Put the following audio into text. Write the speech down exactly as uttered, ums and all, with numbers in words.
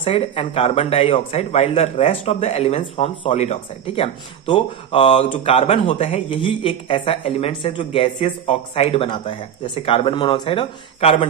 And carbon dioxide while the rest of the elements form solid oxide. ठीक है, तो जो कार्बन होता है यही एक ऐसा एलिमेंट्स है जो गैसियस ऑक्साइड बनाता है, जैसे कार्बन मोनोऑक्साइड और कार्बन।